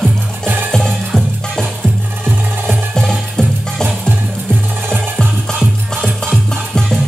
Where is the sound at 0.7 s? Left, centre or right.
Centre.